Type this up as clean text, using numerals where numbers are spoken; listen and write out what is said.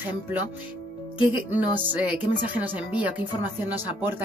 Ejemplo, ¿qué mensaje nos envía, qué información nos aporta?